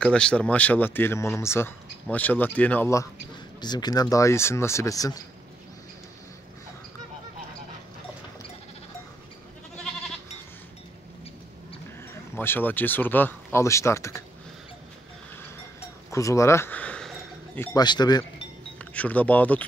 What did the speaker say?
Arkadaşlar maşallah diyelim malımıza. Maşallah diyene Allah bizimkinden daha iyisini nasip etsin. Maşallah Cesur da alıştı artık kuzulara. İlk başta bir şurada bağda